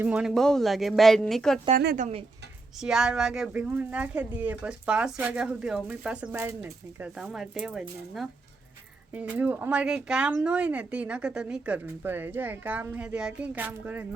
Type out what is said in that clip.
મને બહુ લાગે બહાર નીકળતા ને તમે 4 વાગે ભીહું નાખી દઈએ, પછી 5 વાગ્યા સુધી અમે પાસે બહાર નથી નીકળતા. અમારે ટેવ જ ને ન અમારે કંઈ કામ ન હોય ને તે નકર તો નીકળવું પડે. જો એ કામ હે તે આ કઈ કામ કરે.